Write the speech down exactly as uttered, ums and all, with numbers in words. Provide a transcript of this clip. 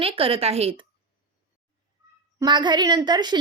करत आहेत. माघारीनंतर.